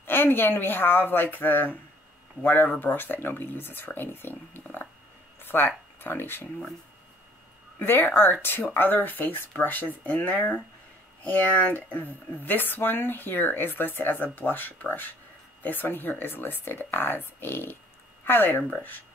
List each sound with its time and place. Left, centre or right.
0.0 s speech: left
5.4 s a sound: left
5.9 s speech: left
7.8 s speech: left